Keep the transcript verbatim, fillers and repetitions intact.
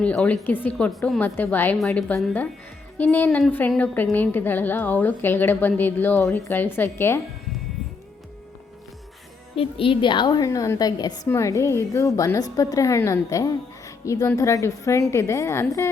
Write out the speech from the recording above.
ಅವಳಿಗೆ ಕಿಸಿ ಕೊಟ್ಟು ಮತ್ತೆ ಬಾಯ್ ಮಾಡಿ ಬಂದ. ಇನ್ನೇನು ನನ್ನ ಫ್ರೆಂಡು ಪ್ರೆಗ್ನೆಂಟ್ ಇದ್ದಾಳಲ್ಲ, ಅವಳು ಕೆಳಗಡೆ ಬಂದಿದ್ಲು ಅವಳಿಗೆ ಕಳ್ಸೋಕ್ಕೆ. ಇದು ಇದು ಯಾವ ಹಣ್ಣು ಅಂತ ಗೆಸ್ ಮಾಡಿ. ಇದು ಬನಸ್ಪತ್ರೆ ಹಣ್ಣಂತೆ. ಇದೊಂಥರ ಡಿಫ್ರೆಂಟ್ ಇದೆ ಅಂದರೆ.